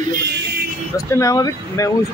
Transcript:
Video बनाएंगे। रास्ते में आऊँ अभी, मैं हूँ।